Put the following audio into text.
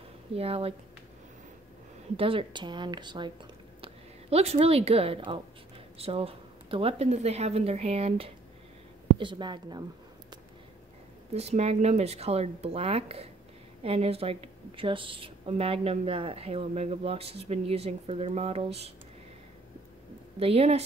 Yeah, like desert tan, because like it looks really good. Oh, so the weapon that they have in their hand is a magnum. This magnum is colored black and is like just a magnum that Halo Megabloks has been using for their models. The